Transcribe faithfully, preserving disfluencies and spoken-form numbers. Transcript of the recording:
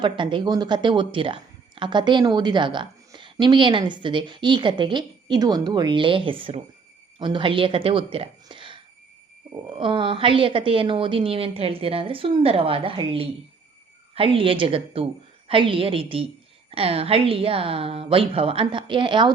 ಪಟ್ಟಂತೆ ಈಗ ಒಂದು ಕತೆ ಓದ್ತೀರ, ಆ ಕತೆಯನ್ನು ಓದಿದಾಗ ನಿಮಗೇನು ಅನ್ನಿಸ್ತದೆ? ಈ ಕತೆಗೆ ಇದು ಒಂದು ಒಳ್ಳೆಯ ಹೆಸರು. ಒಂದು ಹಳ್ಳಿಯ ಕತೆ ಓದ್ತೀರ, ಹಳ್ಳಿಯ ಕತೆಯನ್ನು ಓದಿ ನೀವೆಂತ ಹೇಳ್ತೀರಾ ಅಂದರೆ ಸುಂದರವಾದ ಹಳ್ಳಿ, ಹಳ್ಳಿಯ ಜಗತ್ತು, ಹಳ್ಳಿಯ ರೀತಿ, ಹಳ್ಳಿಯ ವೈಭವ ಅಂತ ಯಾವುದು.